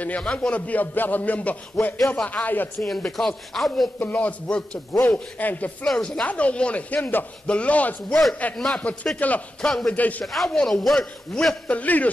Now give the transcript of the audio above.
Them. I'm going to be a better member wherever I attend because I want the Lord's work to grow and to flourish. And I don't want to hinder the Lord's work at my particular congregation. I want to work with the leadership.